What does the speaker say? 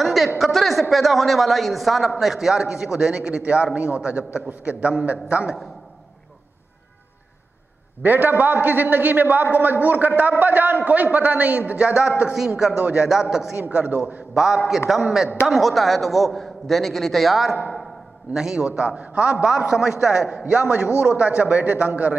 गंदे कतरे से पैदा होने वाला इंसान अपना इख्तियार किसी को देने के लिए तैयार नहीं होता जब तक उसके दम में दम है। बेटा बाप की जिंदगी में बाप को मजबूर करता, अब्बा जान कोई पता नहीं, जायदाद तकसीम कर दो, जायदाद तकसीम कर दो। बाप के दम में दम होता है तो वो देने के लिए तैयार नहीं होता। हाँ, बाप समझता है या मजबूर होता है, अच्छा बेटे तंग कर रहे।